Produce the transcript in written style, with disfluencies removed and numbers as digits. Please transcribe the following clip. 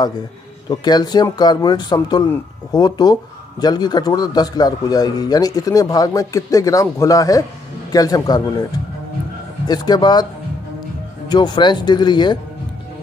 है। तो calcium carbonate समतुल हो तो जल की कठोरता 10 क्लार्क हो जाएगी, यानी इतने भाग में कितने ग्राम घुला है कैल्शियम कार्बोनेट। इसके बाद जो फ्रेंच डिग्री है।